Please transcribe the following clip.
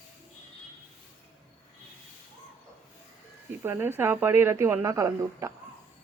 இப்போ வந்து சாப்பாடு எல்லாத்தையும் ஒன்றா கலந்து விட்டான்.